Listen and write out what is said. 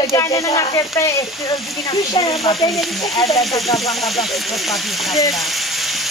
Kaynanana beddua etti, öldü yine su bulunmadı. Evlerden kazanlardan su topladı yıkadılar.